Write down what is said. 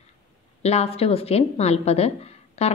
Last question 40.